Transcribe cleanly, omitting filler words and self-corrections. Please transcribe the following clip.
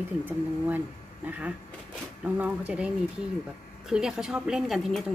ถึงจำนวนนะคะ น้องๆเขาจะได้มีที่อยู่แบบ คือเนี่ยเขาชอบเล่นกันทีเนี้ยตรง